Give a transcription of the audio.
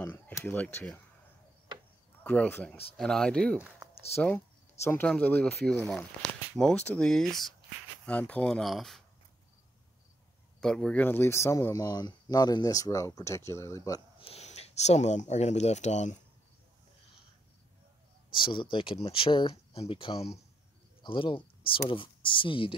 If you like to grow things, and I do. So sometimes I leave a few of them on. Most of these I'm pulling off, but we're going to leave some of them on. Not in this row particularly, but some of them are going to be left on so that they can mature and become a little sort of seed.